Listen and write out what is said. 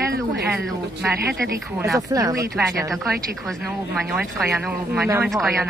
Hello, hello, már hetedik hónap, jó étvágyat a kajcsikhoz, no ma 8 kaja, no ma 8 kaja.